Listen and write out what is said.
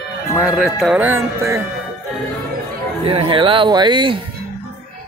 Más restaurantes. Tienes helado ahí.